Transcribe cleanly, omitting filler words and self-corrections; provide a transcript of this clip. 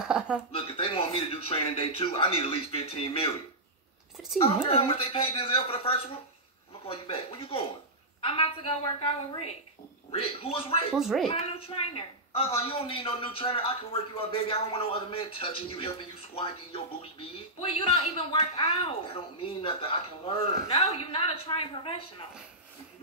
Look, if they want me to do Training Day 2, I need at least 15 million. 15 million? I don't care how much they paid Denzel for the first one. I'm gonna call you back. Where you going? I'm about to go work out with Rick. Rick? Who is Rick? Who's Rick? My new trainer. You don't need no new trainer. I can work you out, baby. I don't want no other man touching you, helping you squat, getting your booty big. Boy, you don't even work out. That don't mean nothing. I can learn. No, you're not a trained professional.